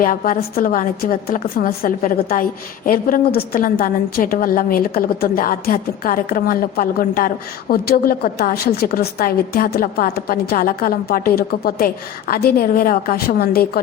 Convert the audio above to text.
వ్యాపారస్తులు, వాణిజ్యవేత్తలకు సమస్యలు పెరుగుతాయి. ఎరుపు రంగు దుస్తులను దానం చేయడం వల్ల మేలు కలుగుతుంది. ఆధ్యాత్మిక కార్యక్రమాల్లో పాల్గొంటారు. ఉద్యోగుల కొత్త ఆశలు చిగురుస్తాయి. విద్యార్థుల పాత పని చాలా కాలం పాటు ఇరుక్కుపోతే అది నెరవేరే అవకాశం ఉంది.